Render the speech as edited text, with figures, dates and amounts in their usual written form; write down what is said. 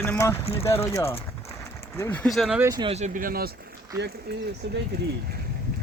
Нема ніде роя. Дивлюся на вишню, ось біля нас, як і сидить рій.